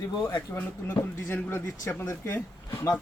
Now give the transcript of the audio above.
দিব একেবারে নতুন নতুন ডিজাইনগুলো দিচ্ছি আপনাদেরকে।